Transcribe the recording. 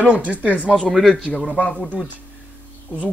Long distance, masokumele uyejika khona phana futhi uthi.